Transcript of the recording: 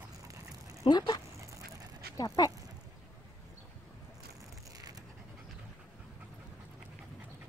Ngapa? Capek?